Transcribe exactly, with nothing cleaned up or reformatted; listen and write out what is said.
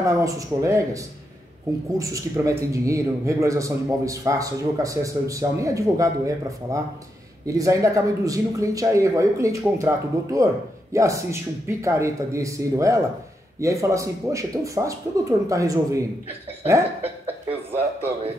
Nossos colegas com cursos que prometem dinheiro, regularização de imóveis fácil, advocacia extrajudicial, nem advogado é para falar, eles ainda acabam induzindo o cliente a erro. Aí o cliente contrata o doutor e assiste um picareta desse, ele ou ela, e aí fala assim, poxa, é tão fácil, porque o doutor não está resolvendo, né? Exatamente.